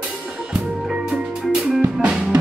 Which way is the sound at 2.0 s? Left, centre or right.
Centre.